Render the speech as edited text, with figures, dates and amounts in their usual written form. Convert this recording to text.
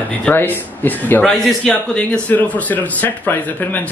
Price इसकी क्या? Price इसकी आपको देंगे सिर्फ और सिर्फ सेट प्राइस है। फिर मैं।